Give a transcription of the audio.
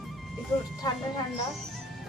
একটু ঠান্ডা ঠান্ডা।